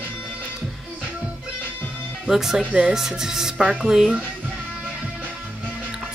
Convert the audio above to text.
Looks like this. It's sparkly.